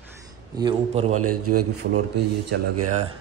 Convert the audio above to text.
ये ऊपर वाले जो है कि फ्लोर पे ये चला गया है।